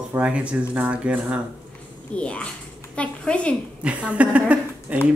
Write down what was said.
Frankincense is not good, huh? Yeah. It's like prison weather.